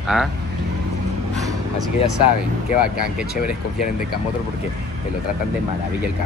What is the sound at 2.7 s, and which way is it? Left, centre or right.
Speech, left.